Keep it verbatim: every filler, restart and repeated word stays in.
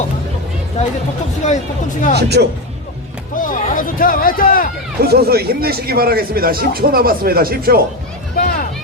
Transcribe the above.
자, 이제 톡톡 시간이 톡톡 시간. 십 초. 더, 아, 좋다. 맞다. 두 선수 힘내시기 바라겠습니다. 십 초 남았습니다. 십 초. 빵.